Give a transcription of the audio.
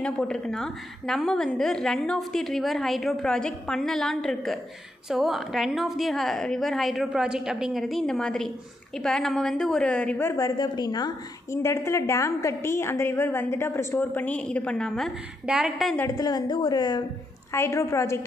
என்ன போட்டிருக்குன்னா, நம்ம வந்து run of the river hydro project பண்ணலான் இருக்கு. So run of the river hydro project அப்படிங்கிறது இந்த மாதிரி. இப்போ நம்ம வந்து ஒரு ரிவர் வருது அப்படின்னா இந்த இடத்துல டேம் கட்டி அந்த ரிவர் வந்துட்டு அப்புறம் ஸ்டோர் பண்ணி இது பண்ணாமல் டேரெக்டாக இந்த இடத்துல வந்து ஒரு ஹைட்ரோ ப்ராஜெக்ட்.